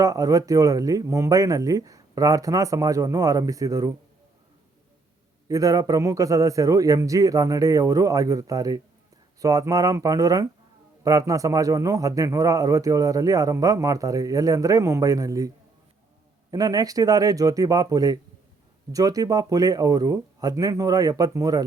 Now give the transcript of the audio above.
67ರಲ್ಲಿ ಮುಂಬೈನಲ್ಲಿ ಪ್ರಾರ್ಥನಾ ಸಮಾಜವನ್ನು ಆರಂಭಿಸಿದರು. ಇದರ ಪ್ರಮುಖ ಸದಸ್ಯರು ಎಂ.ಜಿ. ರಾನಡೆಯವರು ಆಗಿರುತ್ತಾರೆ. ಸೊ ಆತ್ಮಾರಾಮ್ ಪಾಂಡುರಂಗ್ ಪ್ರಾರ್ಥನಾ ಸಮಾಜವನ್ನು 1867ರಲ್ಲಿ ಆರಂಭ ಮಾಡ್ತಾರೆ. ಎಲ್ಲಿ ಅಂದರೆ ಮುಂಬೈನಲ್ಲಿ. ಇನ್ನು ನೆಕ್ಸ್ಟ್ ಇದ್ದಾರೆ ಜ್ಯೋತಿಬಾ ಫುಲೆ. ಜ್ಯೋತಿಬಾ ಫುಲೆ ಅವರು 1873ರಲ್ಲಿ.